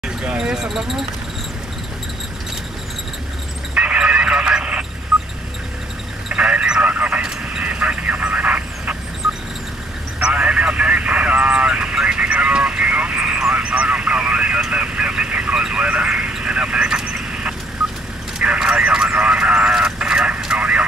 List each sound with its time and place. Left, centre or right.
0.2 s speech: centre
3.7 s a sound: centre
6.2 s radio: centre
9.2 s vehicle: centre